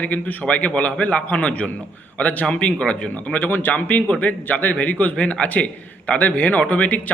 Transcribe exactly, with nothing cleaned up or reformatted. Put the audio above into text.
কিন্তু সবাইকে বলা হবে লাফানোর জন্য, অর্থাৎ জাম্পিং করার জন্য। তোমরা যখন জাম্পিং করবে, যাদের ভেরিকোজ when আছে তাদের when automatic.